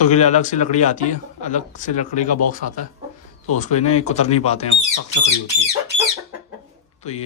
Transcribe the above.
तो के लिए अलग से लकड़ी आती है, अलग से लकड़ी का बॉक्स आता है, तो उसको इन्हें कुतर नहीं पाते हैं, वो सख्त लकड़ी होती है। तो ये।